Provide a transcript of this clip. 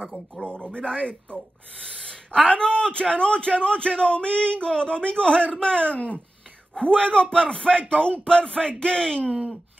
Con cloro. Mira esto. Anoche, anoche, anoche, Domingo Germán. Juego perfecto, un perfect game.